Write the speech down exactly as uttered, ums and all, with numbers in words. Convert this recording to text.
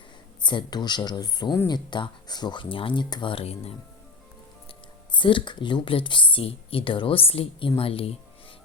Це дуже розумні та слухняні тварини. Цирк люблять всі, і дорослі, і малі.